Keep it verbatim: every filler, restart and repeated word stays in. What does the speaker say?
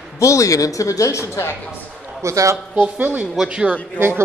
Bully and intimidation tactics without fulfilling what you're.